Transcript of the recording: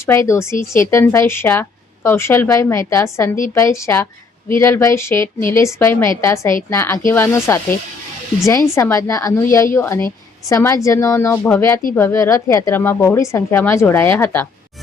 ભાઈ દોશી, ચેતનભાઈ શાહ, કૌશલભાઈ મહેતા, સંદીપભાઈ શાહ, વિરલભાઈ શેઠ, નિલેશભાઈ મહેતા સહિતના આગેવાનો સાથે જૈન સમાજના અનુયાયીઓ અને સમાજજનોનો ભવ્યાતિ ભવ્ય રથયાત્રામાં બહોળી સંખ્યામાં જોડાયા હતા.